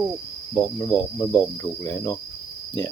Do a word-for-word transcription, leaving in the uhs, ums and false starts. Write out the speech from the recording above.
บอกมันบอกมันบอกบ่ถูกเลยเนาะ เนี่ย